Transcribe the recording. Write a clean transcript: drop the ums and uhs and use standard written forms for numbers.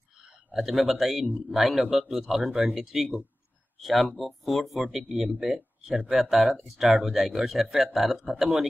अच्छा, मैं बताइए 9 अगस्त 2023 को शाम को 4:40 PM पे शर्फ अतारत स्टार्ट हो जाएगी और शर्फ अतारत ख़त्म होने।